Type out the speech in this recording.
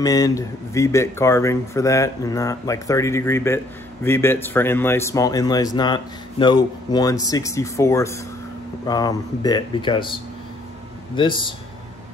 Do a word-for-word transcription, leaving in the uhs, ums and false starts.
Recommend V-bit carving for that, and not like thirty degree bit V-bits for inlays, small inlays, not no one sixty-fourth um, bit, because this